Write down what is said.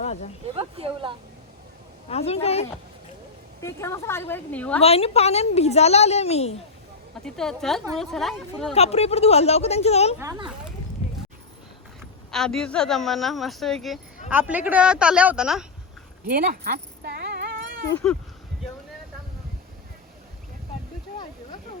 हे बघ केवला. अजून काही? ते मस्त बारीक बारीक नेवा. वहिनी, पाण्यात भिजायला आले मी. मग तिथं चल पुढं, चला पुढं. कपडे बिपडे धुवायला जाऊ का त्यांच्या जवळ? हा ना. आधीचा जमाना मस्त की. आपल्या इकडं ताल्या होता ना. घे ना हा.